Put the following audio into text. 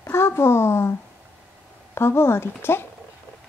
버블. 버블 어딨지?